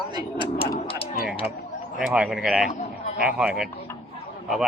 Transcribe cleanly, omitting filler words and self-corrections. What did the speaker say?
นี่ครับได้หอยเพิ่นก็ได้นะหอยเพิ่น เพราะว่า